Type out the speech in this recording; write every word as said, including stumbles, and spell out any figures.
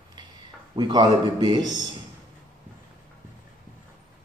We call it the base.